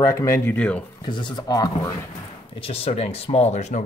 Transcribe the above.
Recommend you do, because this is awkward. It's just so dang small, there's no